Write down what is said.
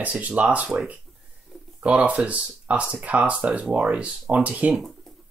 Message last week, God offers us to cast those worries onto Him.